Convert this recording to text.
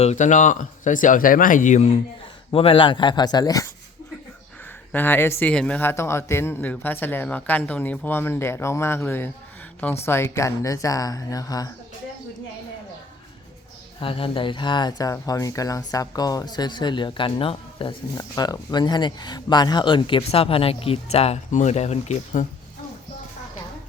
กจ้ะเนาะฉันสิเอาใช้มาให้ยืมว่าเป็นร้านขายผ้าสแลน นะคะ FC เห็นไหมคะ ต้องเอาเต็นท์หรือผ้าสแลนมากั้นตรงนี้เพราะว่ามันแดดมากๆเลย ต้องซอยกันด้วยจ้านะคะ ถ้าท่านใดถ้าจะพอมีกำลังทรัพย์ก็ช่วยเหลือกันเนาะแต่วันท่านในบ้านถ้าเอิญเก็บทราบภารกิจจ้ามือใดเพิ่นเก็บฮึ